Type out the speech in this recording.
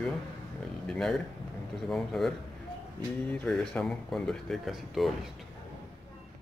El vinagre. Entonces vamos a ver y regresamos cuando esté casi todo listo.